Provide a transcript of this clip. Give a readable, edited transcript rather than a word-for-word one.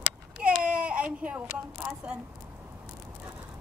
Yay! I'm here. 我刚发生。